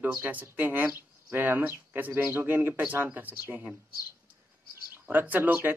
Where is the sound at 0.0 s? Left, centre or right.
Right.